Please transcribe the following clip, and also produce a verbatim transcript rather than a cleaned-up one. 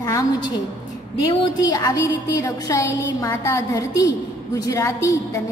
ધામ છે. દેવોથી આવી રીતે રક્ષાયેલી માતા ધરતી ગુજરાતી તને.